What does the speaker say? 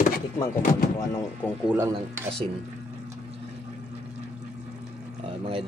Tikman ko muna kung kulang ng asin. Mga idol.